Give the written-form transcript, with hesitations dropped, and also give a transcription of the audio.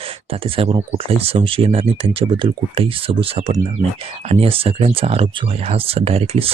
तात्यासाहेबांवर कुठलाही संशय येणार नाही, त्यांच्याबद्दल कुठलाही सबूत सापडणार नाही आणि या सगळ्यांचा आरोप जो आहे हा डायरेक्टली.